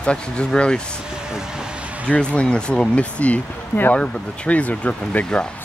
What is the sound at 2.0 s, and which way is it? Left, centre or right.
Speech, left.